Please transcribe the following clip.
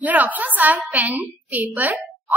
Your options are pen, paper or